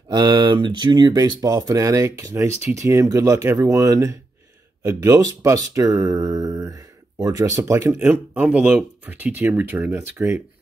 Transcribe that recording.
Junior Baseball Fanatic. Nice TTM. Good luck, everyone. A Ghostbuster. Or dress up like an envelope for TTM return. That's great.